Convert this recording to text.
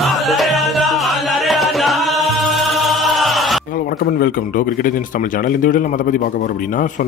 Hello வணக்கம் and welcome to Cricket Agents Tamil channel. இந்த வீடியோவில் நம்ம அதை பற்றி பார்க்க போகிறோம் அப்படின்னா, ஸோ.